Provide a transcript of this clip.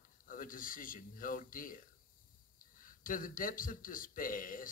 of a decision held dear. To the depths of despair,